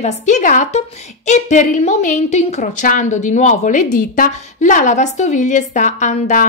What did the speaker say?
Spiegato, e per il momento, incrociando di nuovo le dita, la lavastoviglie sta andando.